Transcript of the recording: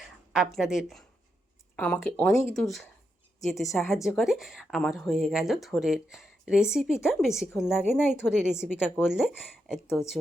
আপনাদের আমাকে অনেক দূর যেতে সাহায্য করে। আমার হয়ে গেল থোড়ের রেসিপিটা, বেশিক্ষণ লাগে না এই থোড়ের রেসিপিটা করলে। তো।